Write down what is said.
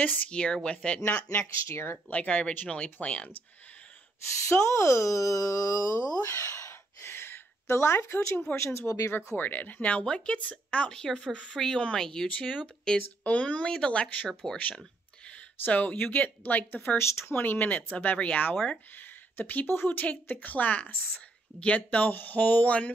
This year with it, not next year like I originally planned. So the live coaching portions will be recorded. Now, what gets out here for free on my YouTube is only the lecture portion. So you get like the first 20 minutes of every hour. The people who take the class get the whole